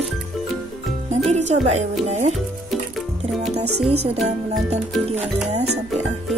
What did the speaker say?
Nanti dicoba ya Bunda ya. Terima kasih sudah menonton videonya sampai akhir.